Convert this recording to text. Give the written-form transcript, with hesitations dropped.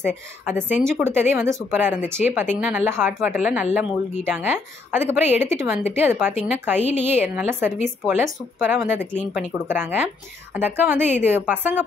அதை செஞ்சு கொடுத்ததே வந்து சூப்பராக இருந்துச்சு. பார்த்திங்கன்னா நல்லா ஹாட் வாட்டரில் நல்லா மூழ்கிட்டாங்க. அதுக்கப்புறம் எடுத்துகிட்டு வந்துட்டு அது பார்த்திங்கன்னா கையிலேயே நல்லா சர்வீஸ் போல் சூப்பராக வந்து அதை க்ளீன் பண்ணி கொடுக்குறாங்க. அந்த அக்கா வந்து இது பசங்க.